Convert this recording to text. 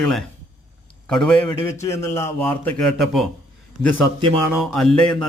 കടുവയെ വെടിവെച്ചു എന്നുള്ള വാർത്ത കേട്ടപ്പോൾ ഇത് സത്യമാണോ അല്ലേ?